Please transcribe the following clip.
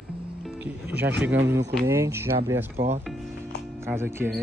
Aqui, já chegamos no cliente, já abri as portas. A casa aqui é